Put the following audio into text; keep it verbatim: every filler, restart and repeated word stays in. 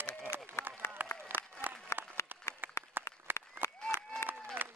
Well done. Fantastic. Very, very